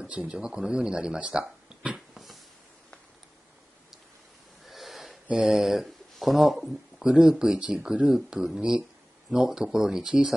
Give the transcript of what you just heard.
順序がこのようになりました。このグループ1、グループ2のところに小さ